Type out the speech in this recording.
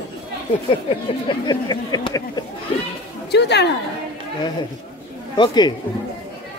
Chuta. Okay.